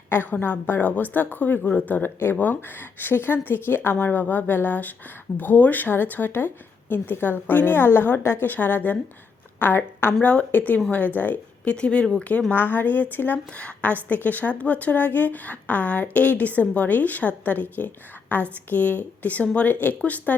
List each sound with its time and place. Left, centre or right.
0.1 s speech: left
0.4 s speech: left
8.5 s a woman's voice: left
10.2 s a woman's voice: left
11.7 s speech: centre
12.5 s a woman's voice: left